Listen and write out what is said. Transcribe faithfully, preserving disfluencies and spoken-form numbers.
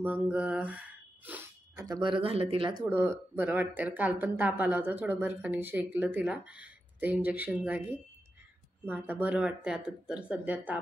मग आता बरं झालं तिला, थोडं बरं वाटतंय. काल पण ताप आला होता, थोडं बर्फाने शेकलं तिला ते इंजेक्शन जागी, मग आता बरं वाटतंय. आता तर सध्या ताप.